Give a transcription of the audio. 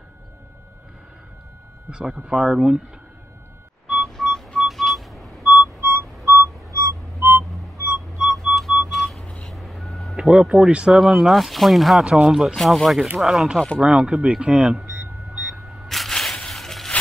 Looks like a fired one. 1247, nice clean high tone, but sounds like it's right on top of ground. Could be a can.